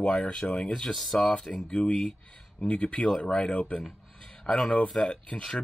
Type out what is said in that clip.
Wire showing. It's just soft and gooey, and you could peel it right open. I don't know if that contributes.